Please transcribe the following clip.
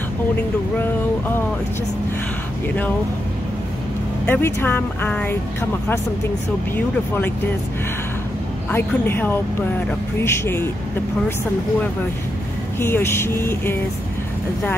Holding the rope. Oh, it's just, you know, every time I come across something so beautiful like this, I couldn't help but appreciate the person, whoever he or she is, that.